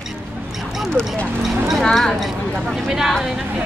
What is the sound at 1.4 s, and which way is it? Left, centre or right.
Speech, centre.